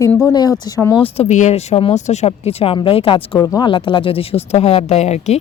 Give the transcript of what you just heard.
তিন বোনে হচ্ছে সমস্ত বিয়ের সমস্ত সবকিছু আমরাই কাজ করব, আল্লাহ তাআলা যদি সুস্থ হায়াত দেয় আর কি।